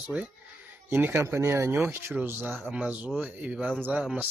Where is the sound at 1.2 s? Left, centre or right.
Right.